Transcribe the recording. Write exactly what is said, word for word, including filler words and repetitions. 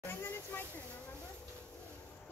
And then it's my turn, remember?